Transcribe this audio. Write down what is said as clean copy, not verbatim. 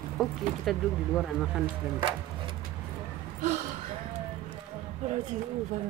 Oke, kita duduk di luar dan makan sebentar. Alors dis donc, on va.